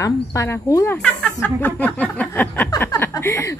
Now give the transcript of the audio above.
Para Judas.